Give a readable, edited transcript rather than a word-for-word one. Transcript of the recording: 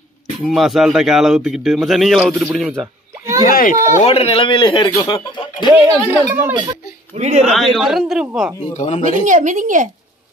சும்மா அசால்ட்டா காலை ஊத்துக்கிட்டு மச்சான், நீங்களும் ஊத்துட்டு பிடிங்க மச்சான். ஏய், ஓடுற நிலைமையிலே இருக்கும். மறந்துருப்போம். மிதிங்க மிதிங்க.